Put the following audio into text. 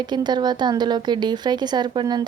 ఎక్కిన తర్వాత అందులోకి డీప్ ఫ్రైకి సరిపడినంత.